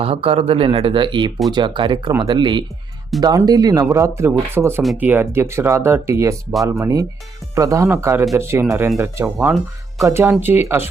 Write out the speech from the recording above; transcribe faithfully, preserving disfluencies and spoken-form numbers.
ಸಹಕಾರದಲ್ಲಿ ನಡೆದ ಈ ಪೂಜಾ ಕಾರ್ಯಕ್ರಮದಲ್ಲಿ ದಾಂಡೇಲಿ ನವರಾತ್ರಿ ಉತ್ಸವ ಸಮಿತಿಯ ಅಧ್ಯಕ್ಷರಾದ ಟಿ ಎಸ್ ಬಾಲ್ಮಣಿ, ಪ್ರಧಾನ ಕಾರ್ಯದರ್ಶಿ ನರೇಂದ್ರ ಚೌಹಾಣ್, ಖಜಾಂಚಿ.